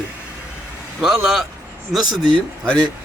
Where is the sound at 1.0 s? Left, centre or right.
Centre.